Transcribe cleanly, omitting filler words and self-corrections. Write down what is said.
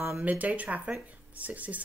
Midday traffic, 66.